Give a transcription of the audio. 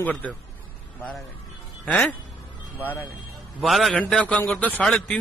करते हो? 12 घंटे। हैं? 12 घंटे। 12 घंटे आप काम करते हो, 3.5।